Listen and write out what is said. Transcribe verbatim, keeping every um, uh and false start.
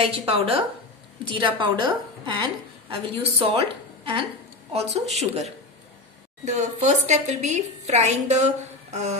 Elaichi powder, jeera powder, and I will use salt and also sugar. The first step will be frying the uh,